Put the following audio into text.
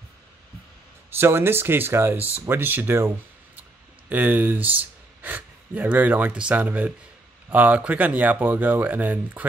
So in this case, guys, what you should do is, yeah, I really don't like the sound of it. Click on the Apple logo and then click